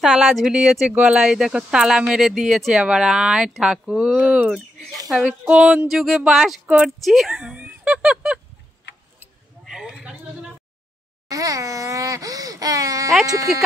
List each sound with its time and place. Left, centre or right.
0.0 s speech: centre
5.1 s speech: centre
5.5 s speech: centre
5.9 s speech: centre
7.3 s a sound: centre
9.7 s a sound: centre
11.2 s wail: right
13.5 s speech: centre